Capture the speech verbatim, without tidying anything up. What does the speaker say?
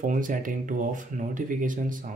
Phone setting to off notification sound.